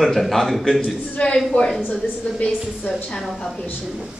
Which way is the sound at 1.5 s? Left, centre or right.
Left.